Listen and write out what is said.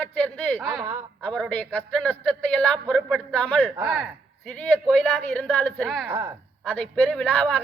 சேர்ந்து அவருடைய கஷ்ட நஷ்டத்தை எல்லாம் பொருட்படுத்தாமல் சிறிய கோயிலாக இருந்தாலும் சரி அதை பெருவிழாவாக.